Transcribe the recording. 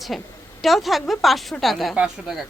এটাও থাকবে 500 টাকা। 500 টাকা।